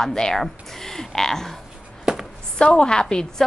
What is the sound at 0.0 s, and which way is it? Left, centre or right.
A woman's voice, centre.